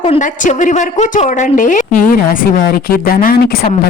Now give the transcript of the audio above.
చివరి వరకు చూడండి. ఈ రాశి వారికి ధనానికి సంబంధించి.